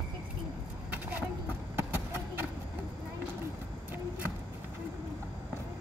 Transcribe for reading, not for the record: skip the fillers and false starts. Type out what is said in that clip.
16, 17, 18, 19, 20, 21.